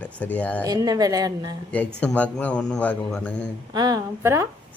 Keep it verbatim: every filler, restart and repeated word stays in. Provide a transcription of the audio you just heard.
சரியா? என்ன விளையாடுன? எக்ஸும் பார்க்கல, ஒன்றும் பார்க்கல நானு. ஆ, அப்புறம்?